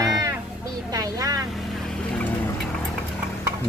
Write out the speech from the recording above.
ปีกไก่ย่าง